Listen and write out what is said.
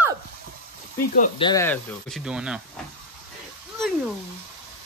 Speak up, that ass though. What you doing now?